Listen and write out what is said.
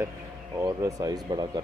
और साइज़ बड़ा कर।